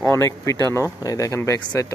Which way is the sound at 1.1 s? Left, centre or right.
Left.